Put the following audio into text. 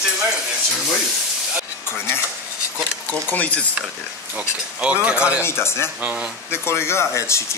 うまいよね。うまいよ。これね、この5つ食べてる。オッケー。これはカルニータスね。でこれが、チキ。